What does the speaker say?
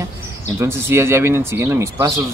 Entonces ellas ya vienen siguiendo mis pasos.